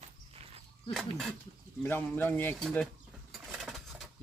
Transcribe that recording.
ไม่ต้องแงกินเลย